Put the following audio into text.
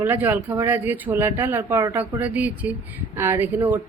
জলখাবারে আজকে ছোলার ডাল আর পরোটা করে দিয়েছি। আর এখানে ওর।